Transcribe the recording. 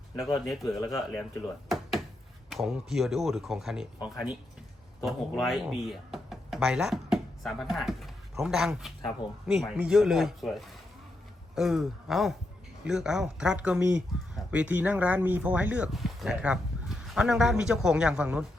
แล้วก็ network แล้วก็แหลมจรวด ของ P Audio หรือของคันนี้ ของคันนี้ตัว 600B อ่ะ ใบละ 3,500 พร้อมดัง ครับผม นี่ ใหม่ มีเยอะเลย สวย เออ เอาเลือกเอา truss ก็มี ครับ เวทีนั่งร้านมีพอให้เลือกนะครับ เอานั่งร้านมีเจ้าของอย่างฝั่งนู้น